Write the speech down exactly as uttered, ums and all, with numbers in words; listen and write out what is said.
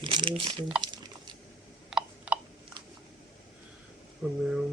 Вісім. Подивимося.